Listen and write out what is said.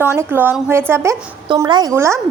অনেক লং হয়ে যাবে, তোমরা এগুলা।